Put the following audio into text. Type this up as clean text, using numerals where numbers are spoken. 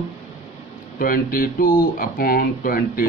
22 upon 20।